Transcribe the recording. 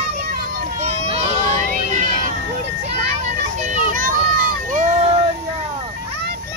पुढच्या वर्षी.